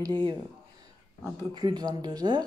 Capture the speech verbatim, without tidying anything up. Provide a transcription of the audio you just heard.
Il est un peu plus de vingt-deux heures.